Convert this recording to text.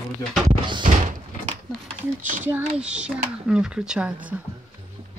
Ну, включайся. Не включается.